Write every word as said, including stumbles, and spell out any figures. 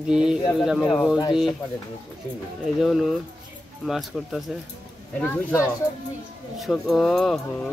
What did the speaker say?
দি ওই যে আমাকে বৌদি, এই যে অনু মাছ করতেছে। সব ও হো।